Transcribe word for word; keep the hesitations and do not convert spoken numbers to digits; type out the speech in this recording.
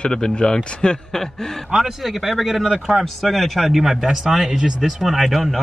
Should have been junked. Honestly, like if I ever get another car, I'm still gonna try to do my best on it. It's just this one, I don't know.